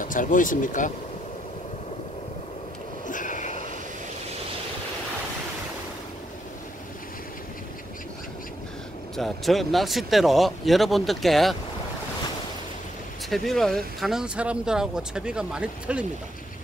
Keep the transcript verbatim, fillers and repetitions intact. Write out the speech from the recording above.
잘 보이십니까? 자, 저 낚싯대로 여러분들께 채비를 타는 사람들하고 채비가 많이 틀립니다.